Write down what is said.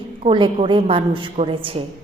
কোলে করে মানুষ করেছে।